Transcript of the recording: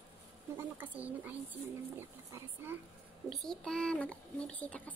Mag-ano kasi, nag-arrange si ma'am ng bulaklak para sa bisita. May bisita kasi.